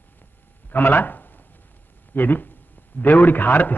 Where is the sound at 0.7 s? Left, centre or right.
Left.